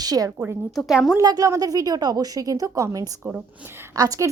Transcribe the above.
Share করে নিই। তো কেমন লাগলো আমাদের ভিডিওটা অবশ্যই কিন্তু কমেন্টস করো। আজকের।